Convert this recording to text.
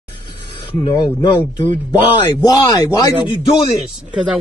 No, no, dude. Why? Why? Why did you do this? Because I